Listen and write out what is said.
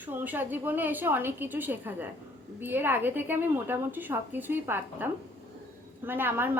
সংসার জীবনে এসে অনেক কিছু শেখা যায়। বিয়ের আগে থেকে আমি মোটামুটি সব কিছুই পারতাম, মানে আমার।